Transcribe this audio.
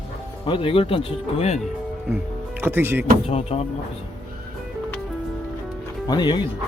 아니다, 이거 일단 그거 해야 돼. 응. 커팅식. 저 앞에서. 아니, 여기서.